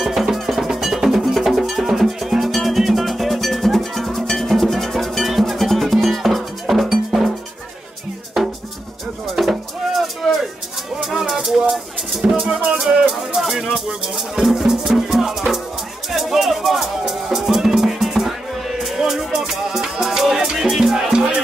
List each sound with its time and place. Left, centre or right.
0.0 s cowbell: centre
2.4 s music: centre
8.4 s music: centre
9.4 s a sound: centre
11.0 s music: centre
13.4 s music: centre